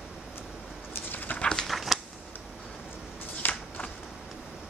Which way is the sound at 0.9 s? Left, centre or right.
Left.